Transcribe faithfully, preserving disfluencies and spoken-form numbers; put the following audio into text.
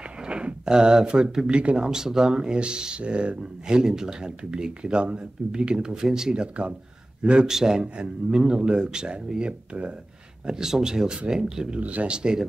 Uh, voor het publiek in Amsterdam is uh, een heel intelligent publiek. Dan het publiek in de provincie, dat kan leuk zijn en minder leuk zijn. Je hebt, uh, maar het is soms heel vreemd. Ik bedoel, er zijn steden.